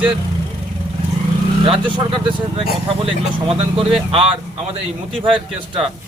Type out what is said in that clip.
রাজ্য সরকারদের সাথে কথা বলে এগুলো সমাধান করবে। আর আমাদের এই মতি ভাইয়ের কেসটা।